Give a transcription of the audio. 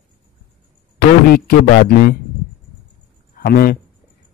2 week के बाद में हमें।